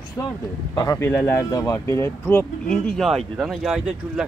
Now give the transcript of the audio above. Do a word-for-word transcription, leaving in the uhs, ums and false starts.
Quşlardır. Bax belələr də var. Belə prop indi yaydır. Dana yayda güllər.